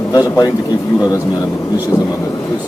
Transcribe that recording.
Даже парень такий, як Юра, розмірами більше за мене. Тобто